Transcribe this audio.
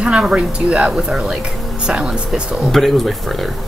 Kind of already do that with our, like, silence pistol. But it goes way further.